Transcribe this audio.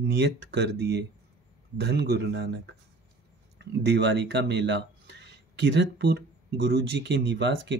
नियत कर दिए। धन गुरु नानक। दिवाली का मेला। किरतपुर गुरुजी के निवास के